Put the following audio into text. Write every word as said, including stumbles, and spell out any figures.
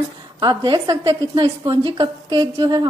आप देख सकते हैं कितना spongy cup cake जो है।